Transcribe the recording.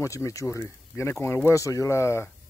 Chimichurri. Viene con el hueso, yo la